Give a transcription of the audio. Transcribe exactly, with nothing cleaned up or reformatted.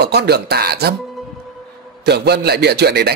Vào con đường tà dâm. Thường Vân lại bịa chuyện để đánh.